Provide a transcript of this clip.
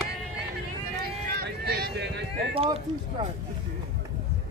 Nice pitch, Dan. Nice pitch. 1 ball, 2 strikes.